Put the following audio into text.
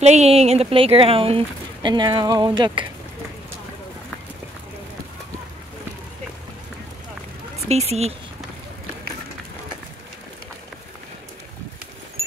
Playing in the playground, and now look, it's busy.